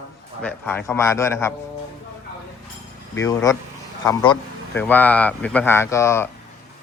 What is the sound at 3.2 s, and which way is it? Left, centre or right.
A man's voice, centre.